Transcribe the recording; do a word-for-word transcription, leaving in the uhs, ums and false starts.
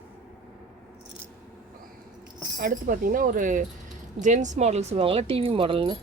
அடுத்து பார்த்தீங்கன்னா ஒரு ஜென்ஸ் மாடல் சொல்லுவாங்கள்ல, டிவி மாடல்னு.